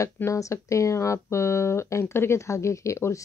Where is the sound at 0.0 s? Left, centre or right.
Left.